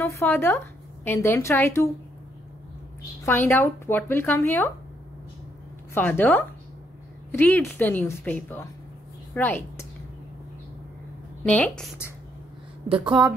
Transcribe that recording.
Of father and then try to find out what will come here. Father reads the newspaper. Right. Next, the